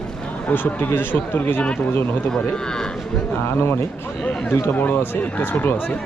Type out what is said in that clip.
65 KG 70 KG মতো ওজন হতে পারে আনুমানিক। দুইটা বড় আছে, একটা ছোট আছে।